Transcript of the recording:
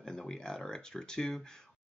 And then we add our extra 2.